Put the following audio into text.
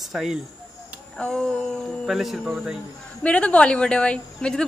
Style. ओ। पहले शिल्पा बताइए। मेरा तो बॉलीवुड है भाई, मुझे तो।